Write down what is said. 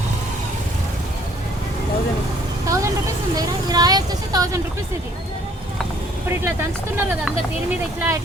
1000 rupees ఉంది. ఈ రాయి వచ్చేసి 1000 రూపీస్ ఇది. ఇప్పుడు ఇట్లా దంచుతున్నారు కదా అందరు, దీని మీద ఇట్లా.